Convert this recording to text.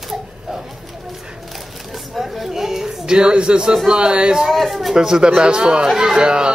This one is Yeah, it's a surprise. This is the best one. Yeah.